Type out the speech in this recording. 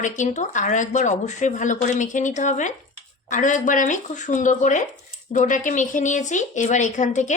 কিন্তু আরও একবার অবশ্যই ভালো করে মেখে নিতে হবে। আরও একবার আমি খুব সুন্দর করে ডোটাকে মেখে নিয়েছি। এবার এখান থেকে।